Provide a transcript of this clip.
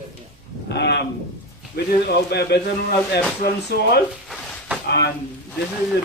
Which is better known as Epsom salt, and this is the